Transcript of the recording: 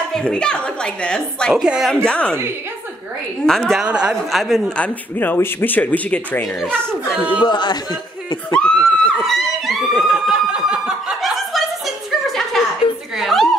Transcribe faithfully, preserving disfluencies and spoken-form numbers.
Babe, we gotta look like this. Like, Okay, I'm down. You guys look great. I'm down. I've, I've been, I'm, you know, we, sh we should, we should get trainers. Well, I, This is, what is this, Instagram or Snapchat? Instagram.